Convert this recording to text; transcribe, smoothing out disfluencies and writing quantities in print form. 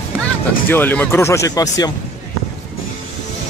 Так, сделали мы кружочек по всем.